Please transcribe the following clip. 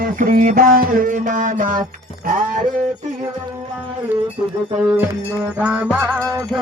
श्री बाळू मामा, आरती ववाळू तुझ कैवल्य धामा.